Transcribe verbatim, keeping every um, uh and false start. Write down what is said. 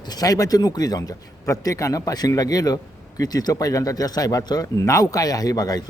साहेबाची नोकरी जाऊन द्या. प्रत्येकानं पाशिंगला गेलं की तिथं पहिल्यांदा त्या साहेबाचं नाव काय आहे बघायचं.